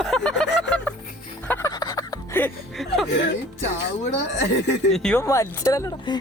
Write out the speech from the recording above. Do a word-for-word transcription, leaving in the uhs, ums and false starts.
ചാവൂടാ. ഇവ മനുഷ്യനല്ലടാ.